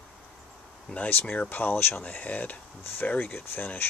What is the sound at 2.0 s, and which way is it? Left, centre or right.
Speech, left.